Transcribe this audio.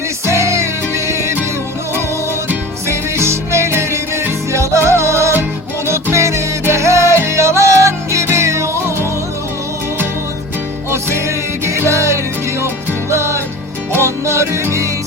Sevdiğimi unut, sevişmelerimiz yalan. Unut beni de her yalan gibi unut. O sevgiler ki yoktular, onlar ümit.